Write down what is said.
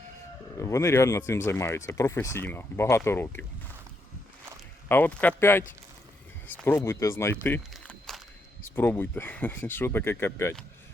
Вони реально цим займаються професійно, багато років. А от К5 спробуйте знайти. Спробуйте, що таке К5.